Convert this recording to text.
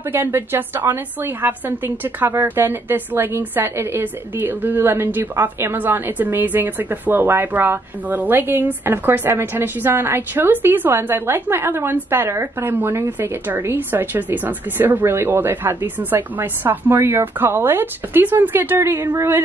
Again, but just to honestly have something to cover, then this legging set. It is the Lululemon dupe off Amazon. It's amazing. It's like the Flow Y bra and the little leggings. And of course I have my tennis shoes on. I chose these ones. I like my other ones better, but I'm wondering if they get dirty. So I chose these ones because they're really old. I've had these since like my sophomore year of college. If these ones get dirty and ruined,